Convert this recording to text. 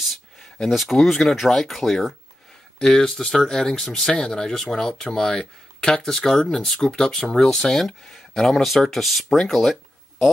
And this glue is going to dry clear, is to start adding some sand. And I just went out to my cactus garden and scooped up some real sand, and I'm going to start to sprinkle it all.